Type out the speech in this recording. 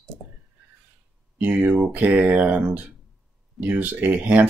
You can use a hand